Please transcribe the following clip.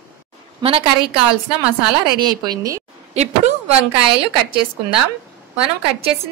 మన కర్రీకి కావాల్సిన మసాలా రెడీ అయిపోయింది. ఇప్పుడు వంకాయలు కట్ చేసుకుందాం. మనం కట్ చేసిన